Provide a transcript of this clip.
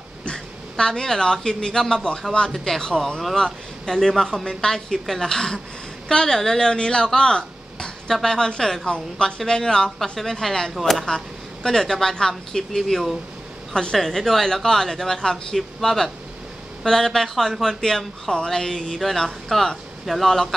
ตามนี้แหละเนาะคลิปนี้ก็มาบอกแค่ว่าจะแจกของแล้วก็อย่าลืมมาคอมเมนต์ใต้คลิปกันนะคะ ก็เดี๋ยวเร็วๆนี้เราก็ จะไปคอนเสิร์ตของ GOT7 ด้วยเนาะ GOT7 Thailand Tour นะคะ ก็เดี๋ยวจะมาทำคลิปรีวิวคอนเสิร์ตให้ด้วย แล้วก็เดี๋ยวจะมาทำคลิปว่าแบบ เวลาจะไปคอนควรเตรียมของอะไรอย่างนี้ด้วยเนาะก็เดี๋ยวรอเรากลับ